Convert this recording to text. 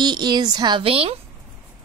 Is having.